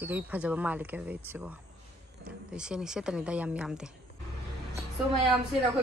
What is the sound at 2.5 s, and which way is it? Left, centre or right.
Speech, centre.